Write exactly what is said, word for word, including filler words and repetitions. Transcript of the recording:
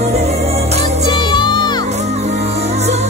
문제야.